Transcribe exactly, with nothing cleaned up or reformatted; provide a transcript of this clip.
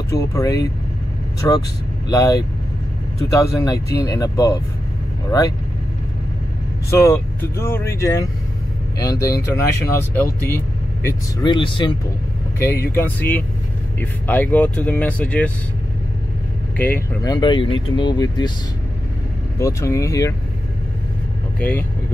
To operate trucks like two thousand nineteen and above. All right, so to do regen and the Internationals L T, it's really simple. Okay, you can see if I go to the messages, okay, remember you need to move with this button in here. Okay, we